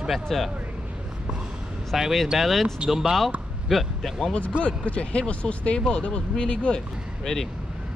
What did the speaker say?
Better. Sideways balance, don't bow. Good. That one was good because your head was so stable. That was really good. Ready.